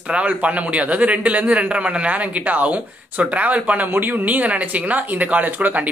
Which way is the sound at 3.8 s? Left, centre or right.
Right.